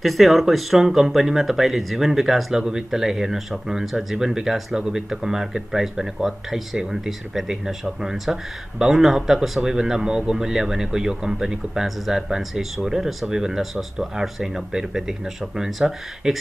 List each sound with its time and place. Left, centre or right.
0.0 s speech: centre